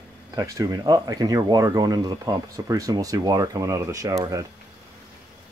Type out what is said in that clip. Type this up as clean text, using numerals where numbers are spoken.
PEX tubing. Oh, I can hear water going into the pump, so pretty soon we'll see water coming out of the shower head.